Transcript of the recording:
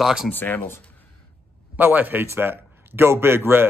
Socks and sandals. My wife hates that. Go Big Red.